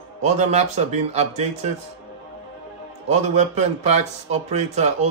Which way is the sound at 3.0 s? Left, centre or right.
Right.